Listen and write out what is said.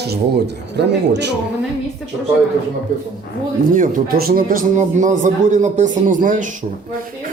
Володя, прямо в очі. Задеклароване місце проживання. Читаєте, що написано. Вулиця Ні, то, що написано на заборі написано, знаєш що? Квартира.